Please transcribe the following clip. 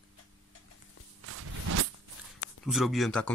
Tu zrobiłem taką